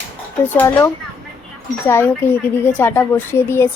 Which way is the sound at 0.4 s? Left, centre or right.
Centre.